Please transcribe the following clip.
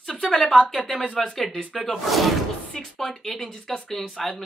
सबसे पहले बात करते हैं इस डिवाइस के डिस्प्ले के ऊपर, तो आपको 6.8 इंच का स्क्रीन साइज मिल।